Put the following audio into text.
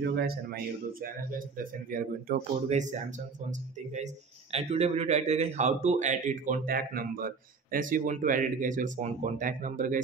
Video guys and my YouTube channel guys. Today we are going to talk about guys Samsung phone setting guys, and today video title guys how to edit contact number. And so you want to edit guys your phone contact number guys.